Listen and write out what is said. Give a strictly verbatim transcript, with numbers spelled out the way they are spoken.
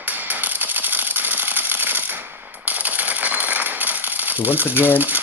So once again,